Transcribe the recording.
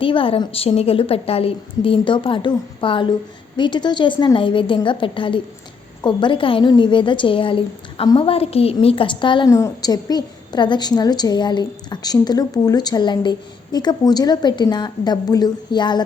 ప్రతివారం శనిగలు పెట్టాలి. దీంతో పాటు పాలు వీటితో చేసిన నైవేద్యంగా పెట్టాలి. కొబ్బరికాయను నివేద చేయాలి. అమ్మవారికి మీ కష్టాలను చెప్పి ప్రదక్షిణలు చేయాలి. అక్షింతలు పూలు చల్లండి. ఇక పూజలో పెట్టిన డబ్బులు.